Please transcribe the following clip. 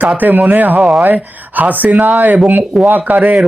তাতে মনে হয় হাসিনা এবং ওয়াকারের